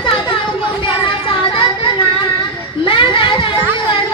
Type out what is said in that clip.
साथियों को मेरा सादर प्रणाम। मैं वैष्णवी।